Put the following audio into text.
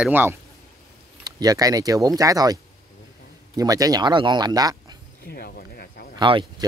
Đúng không? Giờ cây này chừa 4 trái thôi. Nhưng mà trái nhỏ đó ngon lành đó. Thôi.